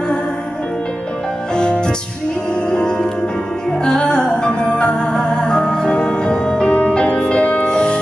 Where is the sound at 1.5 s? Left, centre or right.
Centre.